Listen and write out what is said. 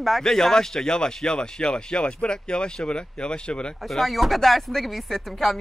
Ve yavaşça, yavaş, yavaş, yavaş, yavaş bırak, yavaşça bırak, yavaşça bırak. Ay, şu an yoga dersinde gibi hissettim kendimi.